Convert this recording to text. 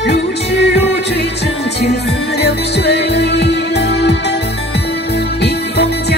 如痴如醉，真情似流水。一封。